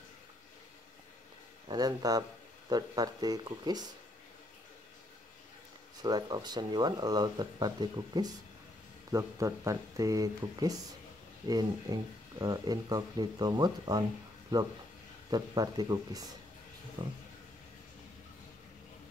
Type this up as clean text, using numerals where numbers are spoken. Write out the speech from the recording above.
And then tap third-party cookies. Select option you want, allow third-party cookies, block third-party cookies in incognito mode on block third-party cookies. Okay.